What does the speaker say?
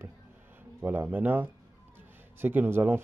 Voilà, maintenant, ce que nous allons